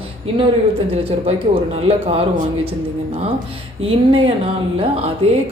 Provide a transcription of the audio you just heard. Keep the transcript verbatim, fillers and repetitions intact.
இன்னொரு இருபத்தஞ்சி லட்ச ரூபாய்க்கு ஒரு நல்ல காரும் வாங்கி வச்சுருந்தீங்கன்னா, இன்றைய நாளில் அதே.